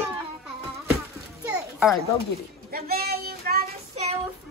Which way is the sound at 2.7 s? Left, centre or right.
Right.